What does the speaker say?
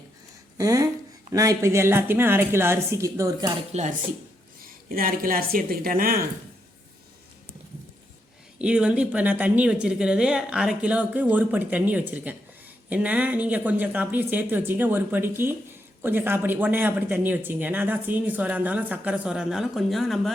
நான் இப்போ இது எல்லாத்தையுமே அரை கிலோ அரிசிக்கு, இது ஒரு அரை கிலோ அரிசி, இது அரை கிலோ அரிசி எடுத்துக்கிட்டேன்னா, இது வந்து இப்போ நான் தண்ணி வச்சுருக்கிறது அரை கிலோவுக்கு ஒரு படி தண்ணி வச்சுருக்கேன். என்ன நீங்கள் கொஞ்சம் காப்படி சேர்த்து வச்சிங்க, ஒரு படிக்கு கொஞ்சம் காப்படி 1.25 படி தண்ணி வச்சிங்க. நான் தான் சீனி சோறாக இருந்தாலும் சர்க்கரை சோறாக இருந்தாலும் கொஞ்சம் நம்ம.